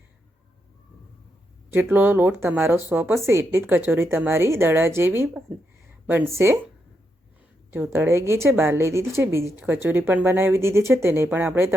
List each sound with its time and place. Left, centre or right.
1.7 s a woman's voice: centre
7.7 s a woman's voice: centre